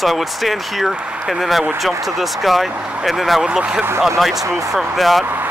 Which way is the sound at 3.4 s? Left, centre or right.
Centre.